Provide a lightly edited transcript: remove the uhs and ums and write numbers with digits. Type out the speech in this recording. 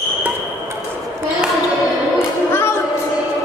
Out.